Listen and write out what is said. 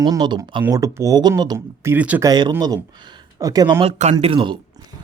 ഇറങ്ങുന്നതും അങ്ങോട്ട് പോകുന്നതും തിരിച്ചു കയറുന്നതും ഒക്കെ നമ്മൾ കണ്ടിരുന്നത്.